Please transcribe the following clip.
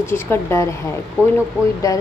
चीज़ का डर है, कोई ना कोई डर।